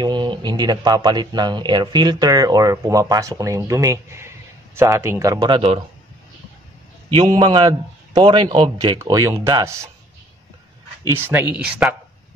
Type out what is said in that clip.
Yung hindi nagpapalit ng air filter or pumapasok na yung dumi sa ating karburador, yung mga foreign object o yung dust is nai-stuck.